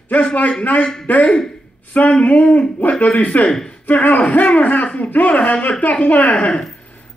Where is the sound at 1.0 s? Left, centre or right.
Left.